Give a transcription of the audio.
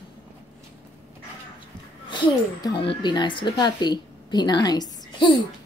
Don't be nice to the puppy. Be nice.